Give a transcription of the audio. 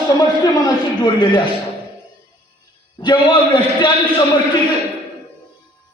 समष्टी मनाशी जोडलेले असतात. जेव्हा व्यष्टी आणि समष्टी.